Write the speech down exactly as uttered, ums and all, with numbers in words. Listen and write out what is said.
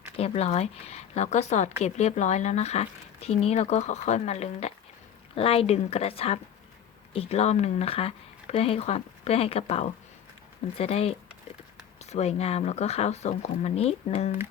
เรียบร้อย เราก็สอดเก็บเรียบร้อยแล้วนะคะ ทีนี้เราก็ค่อยๆมาลึงไล่ดึงกระชับ อีกรอบหนึ่งนะคะ เพื่อให้ความเพื่อให้กระเป๋า มันจะได้ สวยงามแล้วก็เข้าทรงของมันนิดนึง